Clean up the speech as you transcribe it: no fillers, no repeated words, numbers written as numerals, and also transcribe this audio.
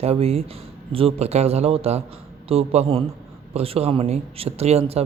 त्यावेळी जो प्रकार झाला होता तो पाहून परशुरामाने क्षत्रियांचा.